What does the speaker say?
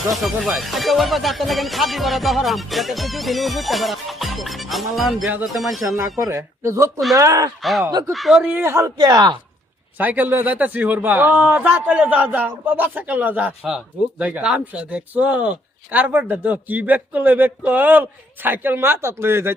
দশ করবাই। আচ্ছা, ওই যাতে লাগে আমি খাদি করে দহরাম, যাতে তুই দুদিন বুঝতে পারা। আমার লান বিয়া যাতে মানুষ না করে। যোগ না। হ্যাঁ। যোগ তোরই হালকা। সাইকেল লয়ে যাইতাছি হরবা। ও যা তাহলে, যা যা বাবা, সাইকেল যা। হ্যাঁ, জায়গা। তামসা দেখছো, কারবারটা তো কি বেক করলে বেক কল, সাইকেল মাথাত লয়ে যায়।